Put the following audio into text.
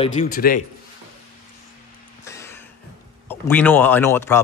I do today? I know what the problem.